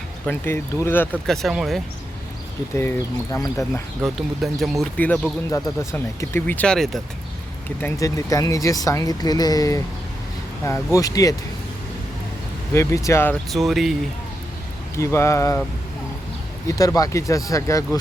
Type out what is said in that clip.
पण ते दूर जातात कशामुळे की ते काय म्हणतात ना, गौतम बुद्धांच्या मूर्तीला बघून जातात असं नाही, की ते विचार येतात की त्यांनी जे सांगितलेले गोष्टी आहेत, व्यभिचार, चोरी किंवा इतर बाकीच्या सगळ्या गोष्टी.